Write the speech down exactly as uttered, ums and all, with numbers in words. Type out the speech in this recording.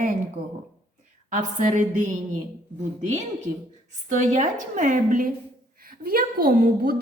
А всередині будинків стоять меблі. В якому будинку